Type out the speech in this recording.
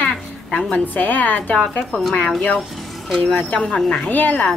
Đặng mình sẽ cho cái phần màu vô. Thì mà trong hồi nãy là.